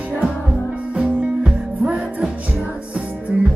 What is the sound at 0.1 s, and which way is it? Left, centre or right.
Music, centre.